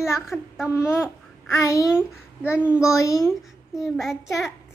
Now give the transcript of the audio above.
Bila ketemu ain dan goin dibaca.